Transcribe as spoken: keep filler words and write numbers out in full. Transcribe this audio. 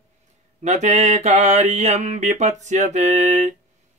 न ते कार्यं विपत्स्यते।